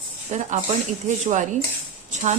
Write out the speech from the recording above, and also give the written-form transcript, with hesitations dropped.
तर आपण इथे ज्वारी छान.